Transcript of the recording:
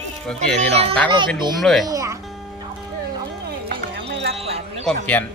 เบิ่งติพี่น้อง ตักลงเป็นหลุมเลย ความแค้น